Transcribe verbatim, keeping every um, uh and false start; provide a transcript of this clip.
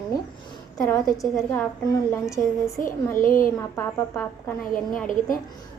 తర్వాత వచ్చేసరికి afternoon lunch చేసేసి మళ్ళీ మా పాప పాప్కార్న్ అవన్నీ అడిగితే.